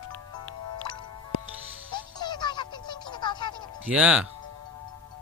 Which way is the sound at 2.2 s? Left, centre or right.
Centre.